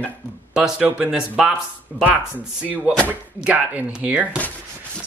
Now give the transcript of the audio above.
Bust open this box and see what we got in here.